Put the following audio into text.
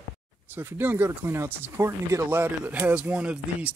So if you're doing gutter cleanouts, it's important to get a ladder that has one of these